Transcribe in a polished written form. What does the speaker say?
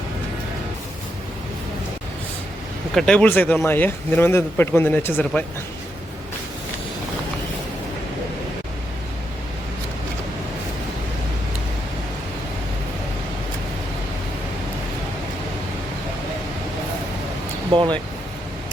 ఇక్కడ టేబుల్స్ అయితే ఉన్నాయి, దీని మీద పెట్టుకుని తినేచ్చి సరిపోయి. బాగున్నాయి.